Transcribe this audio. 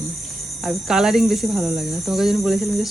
আর colouring বেশি ভালো লাগে না। তোমাকে জন্য বলেছিলাম যে।